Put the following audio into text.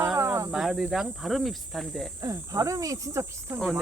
말이랑 발음이 비슷한데. 네, 발음이 진짜 비슷한 게.